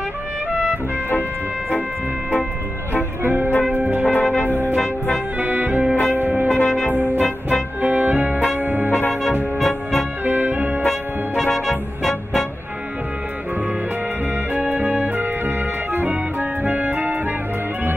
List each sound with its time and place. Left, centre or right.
3.3 s music: right
4.0 s brass instrument: left
5.4 s music: right
6.0 s church bell: right
7.8 s music: right
10.2 s music: right
11.5 s music: centre
14.5 s organ: right
15.1 s organ: right